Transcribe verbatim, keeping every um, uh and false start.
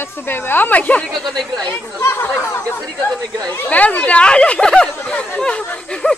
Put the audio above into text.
That's the baby. Oh my God. Смотри, как он играет. Смотри, как он играет. Baby, Смотри, как он играет.